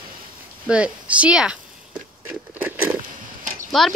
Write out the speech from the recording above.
But, so yeah. A lot of